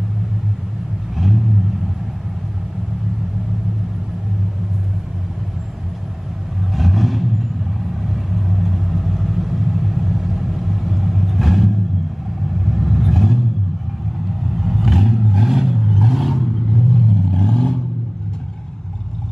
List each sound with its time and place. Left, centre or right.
1.1 s vehicle: centre
6.7 s vehicle: centre
14.4 s vehicle: centre
16.5 s vehicle: centre